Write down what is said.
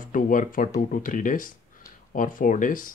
To work for 2 to 3 days or 4 days.